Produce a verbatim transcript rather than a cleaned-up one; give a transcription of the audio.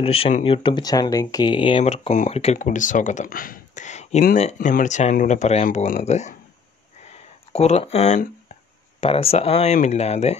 Solution YouTube ചാനലിലേക്ക് ഏവർക്കും ഒരിക്കൽ കൂടി സ്വാഗതം. ഇന്ന് നമ്മൾ ചാനലിലൂടെ പറയാൻ പോകുന്നത് ഖുർആൻ പരസഹായമില്ലാതെ.